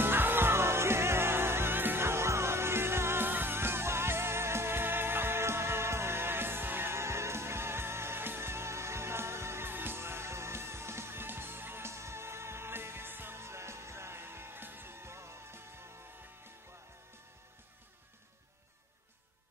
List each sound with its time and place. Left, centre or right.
0.0 s music: right